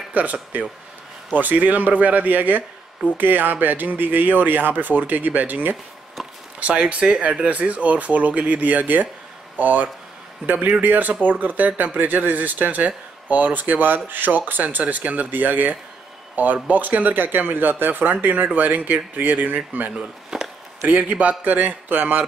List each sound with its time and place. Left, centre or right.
0.1 s speech: right
6.6 s speech: right
20.0 s chop: centre
21.0 s speech: right